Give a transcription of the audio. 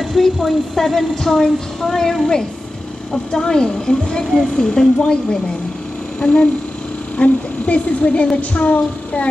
3.7 times higher risk of dying in pregnancy than white women. And this is within the childbearing.